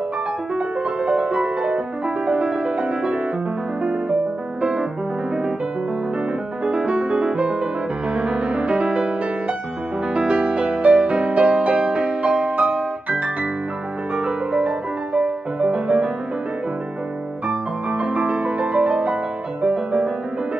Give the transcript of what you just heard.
(no speech)